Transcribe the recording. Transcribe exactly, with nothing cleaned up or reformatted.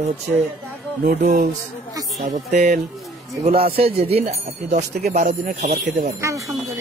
হচ্ছে নুডলস, তারপর তেল, এগুলো আছে। যেদিন আপনি দশ থেকে বারো দিনের খাবার খেতে পারবেন। আলহামদুলিল্লাহ।